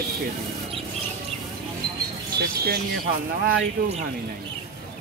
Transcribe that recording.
সেটকে নিয়ে ফেললাম, আর একটু ঘামি নাই।